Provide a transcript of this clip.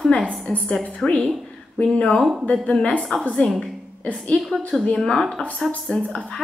Mass in step 3, we know that the mass of zinc is equal to the amount of substance of